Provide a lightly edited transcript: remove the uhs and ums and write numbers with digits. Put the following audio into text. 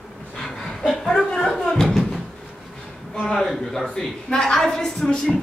Herr doktor, doktor! Hva er det, gutt, er du syk? Nei, jeg er frisk som en.